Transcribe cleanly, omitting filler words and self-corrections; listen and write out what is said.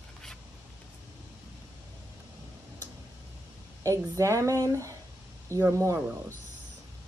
Examine your morals.